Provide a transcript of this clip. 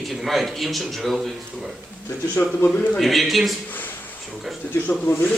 Які не мають інших джерел фінансування. Це ті, що автомобілі І в ганяють? якимсь. Що ви кажете? Це ті, що автомобілі?